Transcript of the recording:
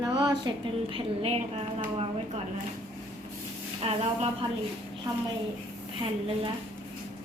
แล้วก็เสร็จเป็นแผ่นแรกนะเราวางไว้ก่อนนะ เรามาพันอีกทำไมแผ่นหนึ่งนะ